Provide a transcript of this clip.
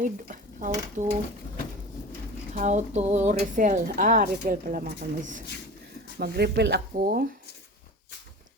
How to refill. Ah, refill pala, mga kamis. Mag-refill ako.